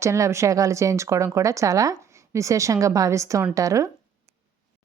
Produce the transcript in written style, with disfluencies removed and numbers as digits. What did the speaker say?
అభిషేకాలు చేయించుకోవడం కూడా చాలా విశేషంగా భావిస్తూ ఉంటారు.